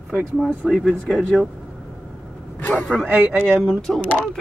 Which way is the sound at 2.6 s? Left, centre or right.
Left.